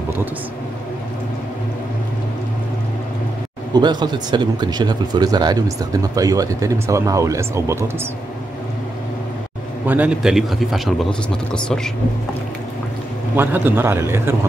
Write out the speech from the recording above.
البطاطس. وباقي خلطة السلق ممكن نشيلها في الفريزر عادي ونستخدمها في أي وقت تاني، سواء مع قلقاس أو بطاطس. وهنقلب تقليب خفيف عشان البطاطس ما تتكسرش، وهنهدي النار على الآخر.